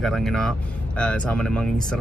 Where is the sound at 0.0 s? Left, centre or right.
Centre.